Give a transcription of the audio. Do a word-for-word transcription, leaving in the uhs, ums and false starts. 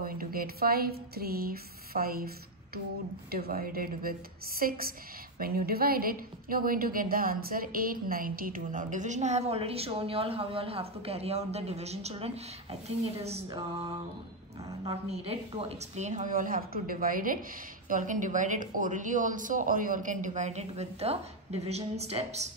Going to get five three five two divided with six. When you divide it, you're going to get the answer eight ninety-two. Now division, I have already shown you all how you all have to carry out the division, children. I think it is uh, uh, not needed to explain how you all have to divide it. You all can divide it orally also, or you all can divide it with the division steps.